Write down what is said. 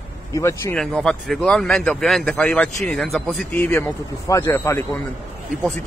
I vaccini vengono fatti regolarmente, ovviamente fare i vaccini senza positivi è molto più facile farli con i positivi.